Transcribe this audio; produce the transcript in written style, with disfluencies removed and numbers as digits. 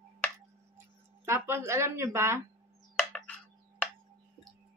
Tapos, alam nyo ba?